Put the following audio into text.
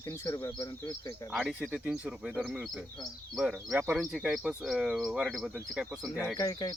300 रुपयापर्यंत विकतोय का? 250 ते 300 रुपये दर मिळतोय. हा. बरं, व्यापाऱ्यांची काही व्हरायटीबद्दलची काय पसंती आहे का? काही काही.